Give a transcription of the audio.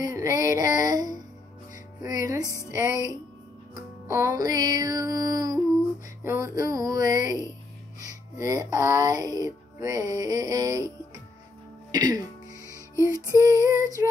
Made every mistake. Only you know the way that I break. If teardrops.